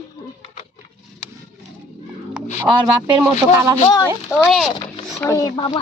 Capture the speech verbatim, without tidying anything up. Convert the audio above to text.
আর বাপের মতো কালা হয়েছে। ওয়ে ওয়ে বাবা।